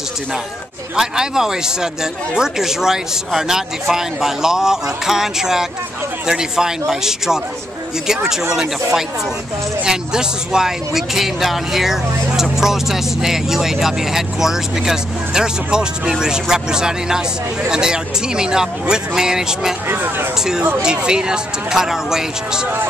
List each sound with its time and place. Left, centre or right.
0.9 s speech: centre
19.9 s speech: right
20.8 s speech: centre